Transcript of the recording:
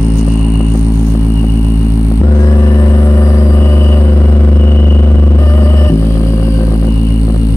(no speech)